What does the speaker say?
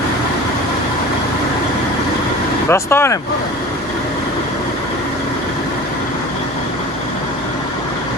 Достанем.